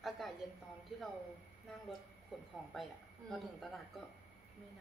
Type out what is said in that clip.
อากาศเย็นตอนที่เรานั่งรถขนของไปอ่ะพอถึงตลาดก็ไม่หนาว